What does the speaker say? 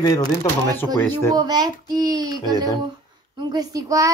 Vero, dentro hanno messo Con gli queste. uovetti, Vedete? con questi qua.